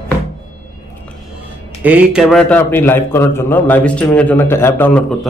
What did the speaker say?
এই ক্যামেরাটা আপনি লাইভ করার জন্য, লাইভ স্ট্রিমিং এর জন্য একটা অ্যাপ ডাউনলোড করতে